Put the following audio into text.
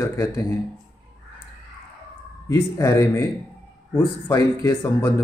कहते हैं। इस एरे में उस फाइल के संबंध।